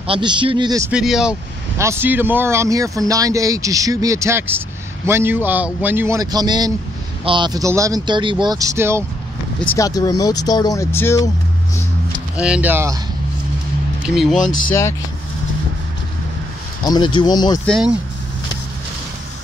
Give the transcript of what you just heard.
I'm just shooting you this video. I'll see you tomorrow. I'm here from 9 to 8. Just shoot me a text when you want to come in. If it's 11:30 works still. It's got the remote start on it too. And give me one sec. I'm gonna do one more thing.